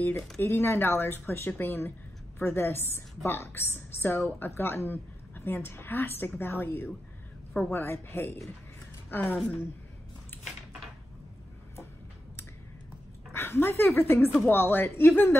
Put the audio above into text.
$89 plus shipping for this box. So I've gotten a fantastic value for what I paid. My favorite thing is the wallet, even